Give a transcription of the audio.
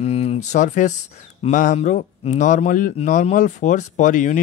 सर्फेसमा हाम्रो normal force per unit.